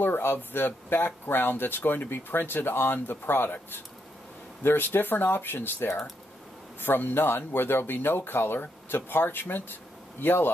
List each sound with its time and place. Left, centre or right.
0.0 s speech: left
4.6 s speech: left